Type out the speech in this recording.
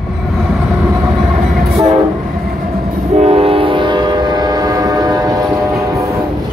(no speech)